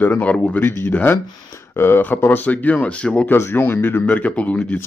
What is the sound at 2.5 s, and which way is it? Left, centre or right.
Speech, left.